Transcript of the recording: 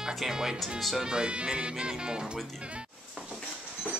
I can't wait to celebrate many, many more with you.